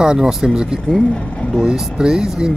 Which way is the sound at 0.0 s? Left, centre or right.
Centre.